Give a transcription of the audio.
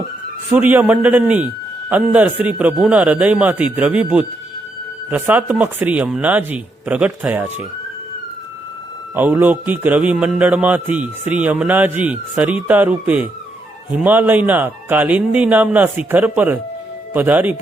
સૂર્યમંડળની અંદર શ્રી પ્રભુના હૃદયમાંથી દ્રવીભૂત રસાત્મક શ્રી યમુનાજી પ્રગટ થયા છે. અવલૌકિક રવિમંડળમાંથી શ્રી યમુનાજી સરિતા રૂપે હિમાલયના કાલિંદી નામના શિખર પર પધારી.